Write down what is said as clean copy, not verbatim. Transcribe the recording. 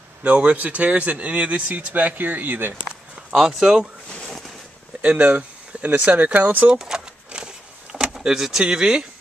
No rips or tears in any of the seats back here either. Also, in the center console, there's a TV.